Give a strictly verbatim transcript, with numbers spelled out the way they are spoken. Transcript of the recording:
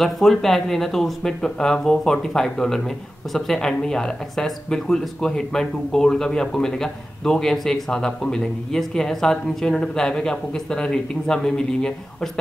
अगर full pack लेना तो उसमें वो forty five dollar में, वो सबसे एंड में ही आ रहा है। एक्सेस बिल्कुल इसको hitman to gold का भी आपको मिलेगा, दो गेम्स एक साथ आपको मिलेंगी। ये इसके है। साथ नीचे उन्होंने बताया हुआ है कि आपको किस तरह रेटिंग्स हमें मिली हैं और।